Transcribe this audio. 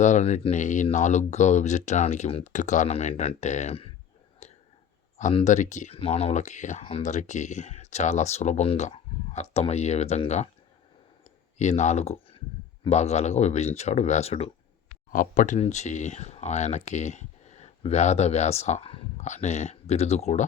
వేదాలన్నింటినీ ఈ నాలుగుగా విభజించడానికి ముఖ్య కారణం ఏంటంటే, అందరికీ, మానవులకి అందరికీ చాలా సులభంగా అర్థమయ్యే విధంగా ఈ నాలుగు భాగాలుగా విభజించాడు వ్యాసుడు. అప్పటి నుంచి ఆయనకి వేదవ్యాస అనే బిరుదు కూడా.